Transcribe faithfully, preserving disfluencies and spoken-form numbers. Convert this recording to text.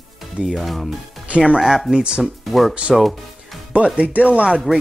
The um, camera app needs some work. So, but they did a lot of great.